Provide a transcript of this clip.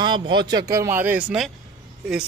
हाँ, बहुत चक्कर मारे इसने।